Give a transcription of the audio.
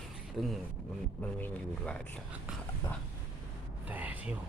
ซึ่งมันมีอยู่หลายสาขา แต่ที่ผม